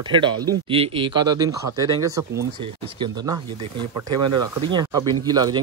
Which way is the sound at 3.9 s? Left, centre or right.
Right.